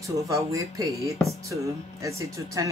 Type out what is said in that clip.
Over we pay it to, as it to turn.